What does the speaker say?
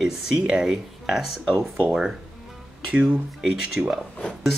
Is CaSO4 2H2O.